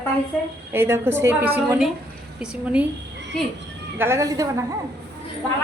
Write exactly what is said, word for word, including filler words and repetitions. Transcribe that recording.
এই দেখো সেই পিসিমণি, পিসিমণি কি গালাগালি দেবে না? হ্যাঁ।